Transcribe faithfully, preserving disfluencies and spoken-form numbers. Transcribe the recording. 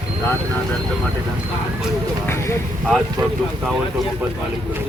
દાંતના દર્દ માટે દંત મંજન મળશે ભાઈ. હાથ પગ દુખતા હોય તો મફતમાં લઈ.